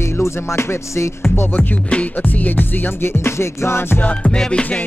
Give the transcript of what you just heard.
Losing my grip, see, for a QP, a THC, I'm getting jiggy. Ganja, Mary Jane.